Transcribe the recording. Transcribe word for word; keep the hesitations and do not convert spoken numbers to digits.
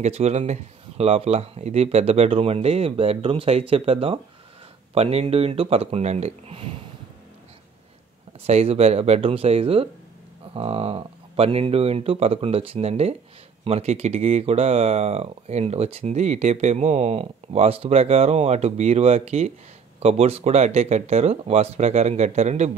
ఇంకా చూడండి లోపల, ఇది పెద్ద బెడ్రూమ్ అండి. బెడ్రూమ్ సైజ్ చెప్పేద్దాం, పన్నెండు ఇంటూ పదకొండు అండి size. Bedroom size పన్నెండు ఇంటూ పదకొండు వచ్చిందండి. మనకి కిటికీ కూడా వచ్చింది. ఈ టేప్ ఏమో వాస్తు ప్రకారం అటు బీరువాకి కబోర్డ్స్ కూడా అటే కట్టారు, వాస్తు ప్రకారం కట్టారండి.